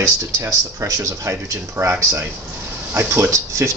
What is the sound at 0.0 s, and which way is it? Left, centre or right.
Speech, right.